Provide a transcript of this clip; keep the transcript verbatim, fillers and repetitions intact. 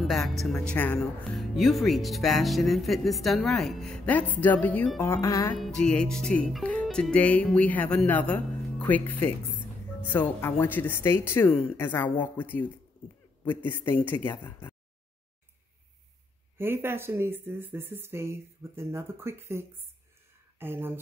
Back to my channel. You've reached Fashion and Fitness Done Right. That's W R I G H T. Today we have another quick fix. So I want you to stay tuned as I walk with you with this thing together. Hey fashionistas, this is Faith with another quick fix, and I'm